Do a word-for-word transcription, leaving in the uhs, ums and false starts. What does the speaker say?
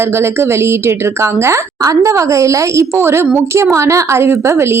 வெளியிட்டு இருக்காங்க. அந்த வகையில இப்போ ஒரு முக்கியமான அறிவிப்பை வெளி.